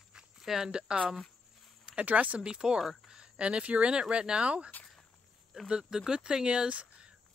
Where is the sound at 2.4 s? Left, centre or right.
Right.